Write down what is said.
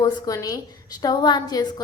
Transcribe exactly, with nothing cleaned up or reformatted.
పోసుకొని stove on చేసుకొని.